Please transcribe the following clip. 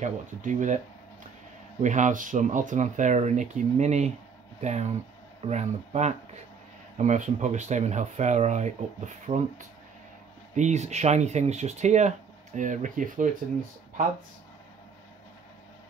Out what to do with it. We have some Alternanthera reineckii mini down around the back, and we have some Pogostemon helferi up the front. These shiny things just here, Riccia fluitans pads.